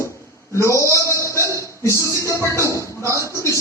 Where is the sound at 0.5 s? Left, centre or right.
Left.